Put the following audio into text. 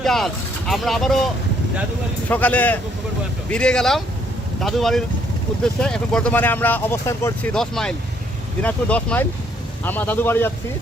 আমরা আবারও সকালে বেরিয়ে গেলাম দাদু বাড়ির উদ্দেশ্যে। এখন বর্তমানে আমরা অবস্থান করছি 10 মাইল, দিনাজপুর 10 মাইল। আমরা দাদু বাড়ি যাচ্ছি।